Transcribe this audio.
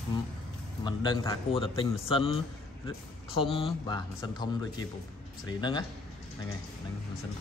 មិនដឹងថាគួរតែទិញម៉ាស៊ីនធំបាទម៉ាស៊ីនធំដូចជាសេរីហ្នឹងណាហ្នឹងហើយហ្នឹងម៉ាស៊ីន។